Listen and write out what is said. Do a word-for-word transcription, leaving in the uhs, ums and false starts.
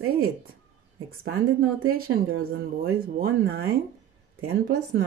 eight. Expanded notation, girls and boys. one, nine, ten plus nine.